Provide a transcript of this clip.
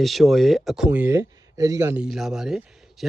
လျှော်ရယ်အခွံရယ်အဲ့ဒီကနေလာပါတယ်။